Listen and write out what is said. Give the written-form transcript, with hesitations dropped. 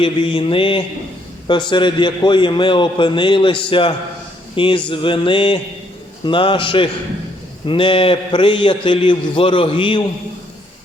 Війни, серед якої ми опинилися із вини наших неприятелів, ворогів.